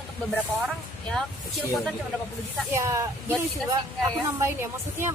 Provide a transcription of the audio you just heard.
Untuk beberapa orang ya kecil kuota cuma berapa puluh juta. Buat Ya gini sih, Mbak, kita sih enggak ya. aku nambahin ya, maksudnya.